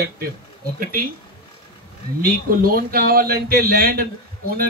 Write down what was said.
ఒకటి, మీకు లోన్ కావాలంటే ల్యాండ్ ఓనర్.